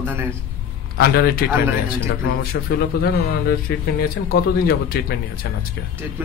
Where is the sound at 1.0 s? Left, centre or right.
Left.